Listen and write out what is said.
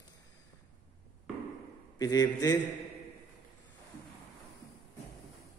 Bir evdir.